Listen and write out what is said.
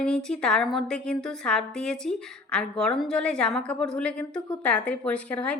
নিয়েছি, তার মধ্যে কিন্তু সার্ফ দিয়েছি। আর গরম জলে জামা কাপড় ধুলে কিন্তু খুব তাড়াতাড়ি পরিষ্কার হয়।